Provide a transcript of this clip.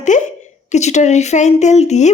কিছুটা রিফাইন তেল দিয়ে।